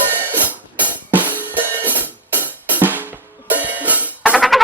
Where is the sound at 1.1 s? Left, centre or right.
Right.